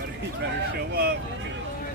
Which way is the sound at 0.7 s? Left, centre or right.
Right.